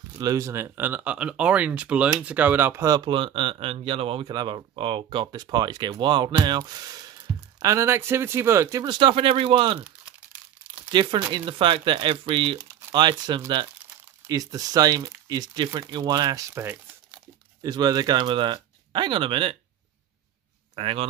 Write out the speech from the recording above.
Losing it. And an orange balloon to go with our purple and yellow one. We can have a... Oh, God, this party's getting wild now. And an activity book. Different stuff in every one. Different in the fact that every item that is the same is different in one aspect. Is where they're going with that. Hang on a minute. Hang on.